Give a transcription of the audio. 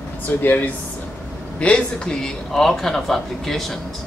So there is basically all kind of applications.